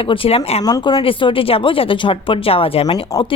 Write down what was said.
করছিলাম এমন কোনো রিসোর্টে যাব যাতে ঝটপট যাওয়া যায়, মানে অতি।